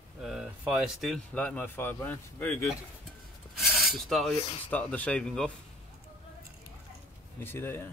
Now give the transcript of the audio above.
Fire steel, Litemode Firebrand, very good to start the shaving off. You see that? Yeah.